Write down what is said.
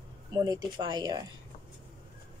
Monetifier.